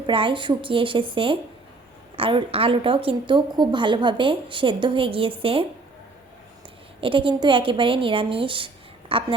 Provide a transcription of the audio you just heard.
প্রায় শুকিয়ে এসেছে আর আলুটাও কিন্তু খুব ভালোভাবে সেদ্ধ হয়ে গিয়েছে। এটা কিন্তু একেবারে নিরামিষ। আপনার।